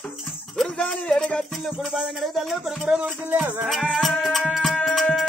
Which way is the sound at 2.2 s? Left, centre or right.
Centre.